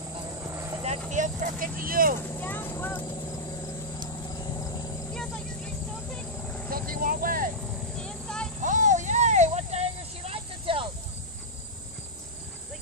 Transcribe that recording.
Does that feel crooked to you? Yeah, well, feels like she's tilting. Tilting what way? The inside. Oh, yay! What day does she like to tilt? Like